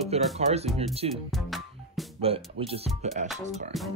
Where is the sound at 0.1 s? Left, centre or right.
Centre.